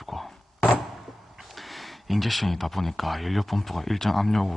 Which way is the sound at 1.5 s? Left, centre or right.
Centre.